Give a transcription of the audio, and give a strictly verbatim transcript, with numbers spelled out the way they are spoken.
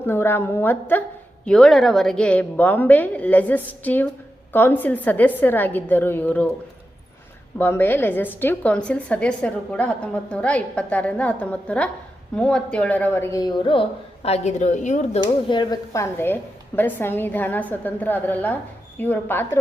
ನೂರ ಮೂವತ್ತ ಏಳರವರೆಗೆ Bombay legislative council ಸದಸ್ಯರಾಗಿದ್ದರು ಇವರು. ಬಾಂಬೆ ಲೆಜಿಸ್ಲೇಟಿವ್ ಕೌನ್ಸಿಲ್ ಸದಸ್ಯರು ಕೂಡ ಹತ್ತೊಂಬತ್ತು ನೂರ ಇಪ್ಪತ್ತಾರರಿಂದ ಹತ್ತೊಂಬತ್ತು ನೂರ ಮೂವತ್ತೇಳರವರೆಗೆ ಇವರು ಆಗಿದ್ದರು. ಇವ್ರದ್ದು ಹೇಳಬೇಕಪ್ಪ ಅಂದರೆ, ಬರೀ ಸಂವಿಧಾನ, ಸ್ವತಂತ್ರ ಅದರಲ್ಲ, ಇವರ ಪಾತ್ರ.